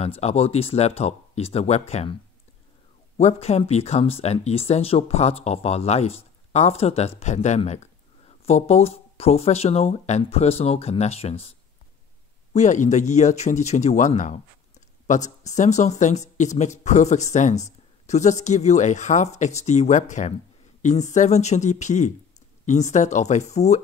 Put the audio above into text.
About this laptop is the webcam. Webcam becomes an essential part of our lives after the pandemic for both professional and personal connections. We are in the year 2021 now, but Samsung thinks it makes perfect sense to just give you a half HD webcam in 720p instead of a full